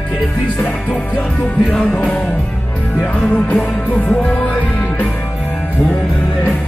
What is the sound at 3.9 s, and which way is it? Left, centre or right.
Music, left.